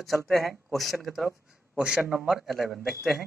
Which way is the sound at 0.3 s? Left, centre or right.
Centre.